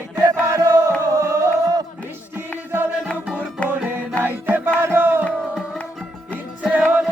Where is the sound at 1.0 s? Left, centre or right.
Right.